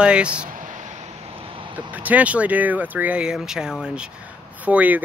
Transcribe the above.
Place to potentially do a 3 a.m. challenge for you.